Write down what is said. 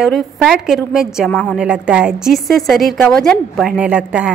Calorie fat के रूप में जमा होने लगता है, जिससे शरीर का वजन बढ़ने लगता है।